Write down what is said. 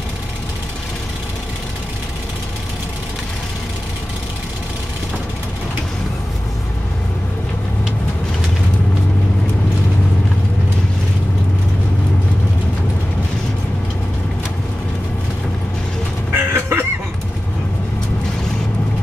(no speech)